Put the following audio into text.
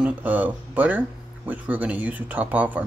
Of butter, which we're going to use to top off our